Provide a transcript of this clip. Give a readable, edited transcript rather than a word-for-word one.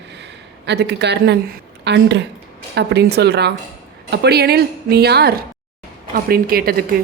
அதுக்கு கர்ணன் அன்று அப்படின்னு சொல்கிறான். அப்படியெனில் நீ யார் அப்படின்னு கேட்டதுக்கு.